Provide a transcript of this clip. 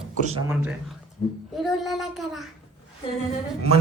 कृष्णा म्हण रे. व्हिडिओला लाईक करा.